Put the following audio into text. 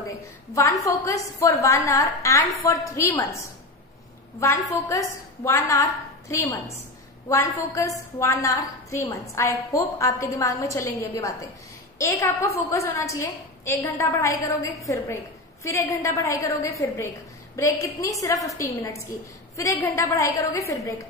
One focus for 1 hour and for 3 months. One focus 1 hour 3 months. One focus 1 hour 3 months. I hope आपके दिमाग में चलेंगी अभी बातें। एक आपका फोकस होना चाहिए, 1 घंटा पढ़ाई करोगे फिर ब्रेक, फिर 1 घंटा पढ़ाई करोगे फिर ब्रेक, ब्रेक कितनी, सिर्फ 15 मिनट्स की, फिर 1 घंटा पढ़ाई करोगे फिर ब्रेक।